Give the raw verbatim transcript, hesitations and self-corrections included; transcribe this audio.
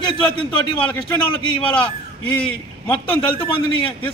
జోక్యంతో వాళ్ళకి ఇష్టమైన వాళ్ళకి ఇవాళ ఈ మొత్తం దళిత బంధుని.